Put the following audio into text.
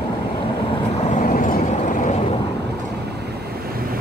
(no speech)